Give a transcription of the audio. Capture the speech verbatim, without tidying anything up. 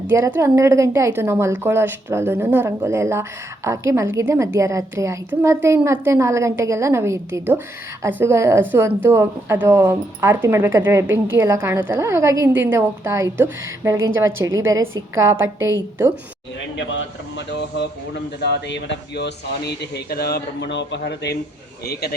ಮಧ್ಯರಾತ್ರಿ ಹನ್ನೆರಡು ಗಂಟೆ ಆಯಿತು ನಾವು ಮಲ್ಕೊಳ್ಳೋ ಅಷ್ಟರಲ್ಲೂ. ರಂಗೋಲಿ ಎಲ್ಲ ಹಾಕಿ ಮಲಗಿದ್ದೆ, ಮಧ್ಯರಾತ್ರಿ ಆಯಿತು. ಮತ್ತು ಇನ್ನು ಮತ್ತೆ ನಾಲ್ಕು ಗಂಟೆಗೆಲ್ಲ ನಾವು ಎದ್ದಿದ್ದು. ಹಸುಗ ಹಸು ಅಂತೂ ಅದು ಆರತಿ ಮಾಡಬೇಕಾದ್ರೆ ಬೆಂಕಿ ಎಲ್ಲ ಕಾಣುತ್ತಲ್ಲ, ಹಾಗಾಗಿ ಹಿಂದಿಂದೆ ಹೋಗ್ತಾ ಇತ್ತು. ಬೆಳಗಿನ ಜಾವ ಚಳಿ ಬೇರೆ ಸಿಕ್ಕಾಪಟ್ಟೆ ಇತ್ತು. ಹಿರಣ್ಯಪಾತ್ರಂ ಮದೋಃ ಪೂರ್ಣಂ ದದಾತೆ ಮದವ್ಯೋ ಸಾನೀತಿ ಏಕದಾ ಬ್ರಹ್ಮಣೋಪಹರತೆ ಏಕದ.